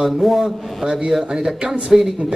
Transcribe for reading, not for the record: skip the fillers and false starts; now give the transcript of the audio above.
Nur, weil wir eine der ganz wenigen